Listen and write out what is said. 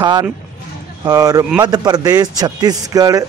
और मध्य प्रदेश, छत्तीसगढ़।